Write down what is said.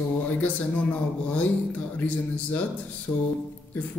So I guess I know now why the reason is that. So if